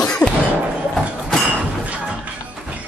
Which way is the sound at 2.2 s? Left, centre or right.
Right.